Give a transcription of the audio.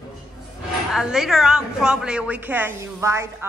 Later on, probably we can invite.